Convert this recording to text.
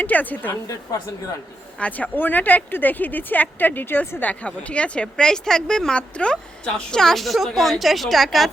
আছে তো? 100% গ্যারান্টি। আচ্ছা, ওড়নাটা একটু দেখিয়ে দিচ্ছি, একটা ডিটেলসে দেখাবো, ঠিক আছে? প্রাইস থাকবে মাত্র 450 টাকা।